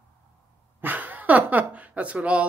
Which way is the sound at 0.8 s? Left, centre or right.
Right.